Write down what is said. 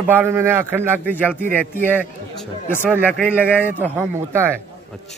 12 महीने अखंड अग्नि जलती रहती है। अच्छा। इसमें लकड़ी लगाए तो हम होता है। अच्छा।